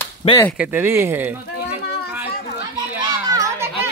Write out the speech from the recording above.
¿Ves que te dije? No tiene cálculo, tía.